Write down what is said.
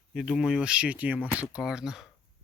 Я думаю, вообще тема шикарна.